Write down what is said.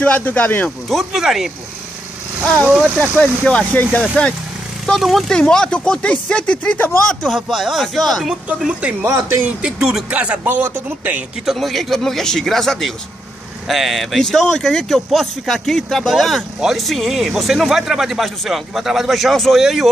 Tirado do garimpo. Tudo do garimpo. Ah, outra coisa que eu achei interessante. Todo mundo tem moto, eu contei 130 motos, rapaz. Olha aqui só. Todo mundo tem moto, tem tudo, casa boa, todo mundo tem. Aqui todo mundo é chique, graças a Deus. É, então, quer dizer que eu posso ficar aqui e trabalhar? Pode sim. Você não vai trabalhar debaixo do chão. Quem vai trabalhar debaixo do chão sou eu e